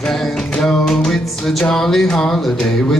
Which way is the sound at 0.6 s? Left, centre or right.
Centre.